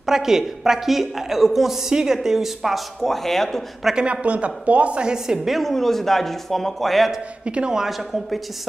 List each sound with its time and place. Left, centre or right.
0.0 s a woman's voice: centre
3.9 s speech: right
5.6 s speech: centre
7.4 s speech: centre
7.8 s speech: centre